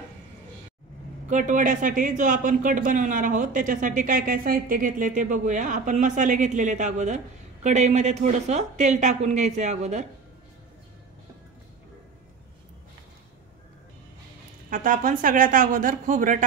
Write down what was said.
कटवड्यासाठी जो आपण कट बनवणार आहोत त्याच्यासाठी काय काय साहित्य घेतले ते बघूया. आपण मसाले घेतलेले आहेत अगोदर. कढईमध्ये थोडंसं तेल टाकून घ्यायचं आहे अगोदर. आता आपण सगळ्यात अगोदर खोबरं.